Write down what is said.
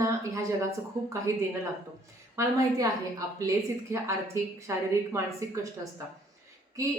ह्या जगाचं खूप काही देणं लागतं. मला माहिती आहे, आपलेच इतके आर्थिक, शारीरिक, मानसिक कष्ट असतात की.